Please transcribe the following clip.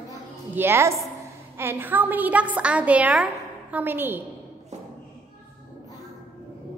Yes. And how many ducks are there? How many?